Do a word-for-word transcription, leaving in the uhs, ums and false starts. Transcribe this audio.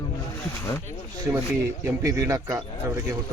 Shrimati M P ವೀಣಕ್ಕ ರವರಿಗೆ ಹುಟ್ಟು.